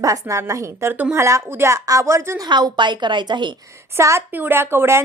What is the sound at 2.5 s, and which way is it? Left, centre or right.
A woman's voice, right.